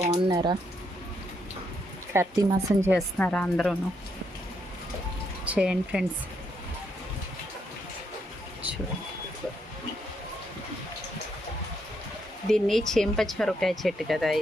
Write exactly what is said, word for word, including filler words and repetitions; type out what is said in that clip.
బాగున్నారా? కార్తీక మాసం చేస్తున్నారా అందరూను? చేయండి ఫ్రెండ్స్. చూడండి, దీన్ని చేంప సొరకాయ చెట్టు కదా.